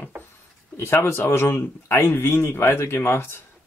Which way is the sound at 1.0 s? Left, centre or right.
Left.